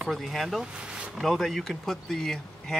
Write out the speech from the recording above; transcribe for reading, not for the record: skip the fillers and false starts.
For the handle, know that you can put the